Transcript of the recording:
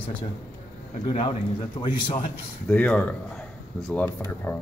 Such a good outing. Is that the way you saw it? They are. There's a lot of firepower.